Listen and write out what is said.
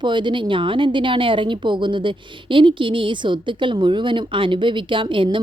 പോയതിന് ഞാൻ എന്തിനാണ് ഇറങ്ങിപ്പോകുന്നത്? എനിക്കിനി ഈ സ്വത്തുക്കൾ മുഴുവനും അനുഭവിക്കാം എന്നും.